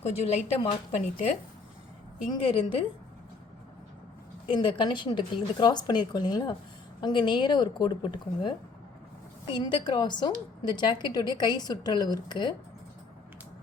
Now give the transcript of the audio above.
கொஞ்சம் லைட்டாக மார்க் பண்ணிவிட்டு இங்கேருந்து இந்த கனெக்ஷன் இருக்குது, இந்த கிராஸ் பண்ணியிருக்கோம் இல்லைங்களா, அங்கே நேராக ஒரு கோடு போட்டுக்கோங்க. இந்த கிராஸும் இந்த ஜாக்கெட்டுடைய கை சுற்றளவு இருக்குது.